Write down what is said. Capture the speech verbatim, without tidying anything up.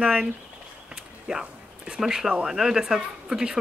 Ja, ist man schlauer, ne? Deshalb wirklich von